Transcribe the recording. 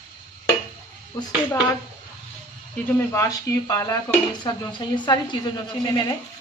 उसके बाद ये जो मैं वाश की पालक और ये सब जो है, ये सारी चीज़ें जो थी मैंने।